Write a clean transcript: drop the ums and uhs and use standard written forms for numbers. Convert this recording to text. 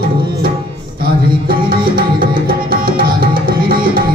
काहे केड़े मेरे, काहे केड़े।